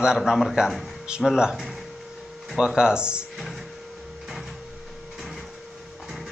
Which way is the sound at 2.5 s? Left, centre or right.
Centre.